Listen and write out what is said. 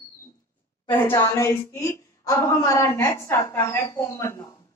पहचान है इसकी। अब हमारा नेक्स्ट आता है कॉमन नाउन।